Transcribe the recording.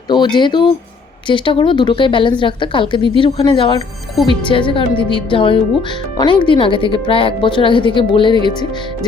তো যেহেতু চেষ্টা করবো দুটোকেই ব্যালেন্স রাখতে। কালকে দিদির ওখানে যাওয়ার খুব ইচ্ছে আছে, কারণ দিদির জামাইবাবু অনেক দিন আগে থেকে, প্রায় 1 বছর আগে থেকে বলে রেখেছে যে।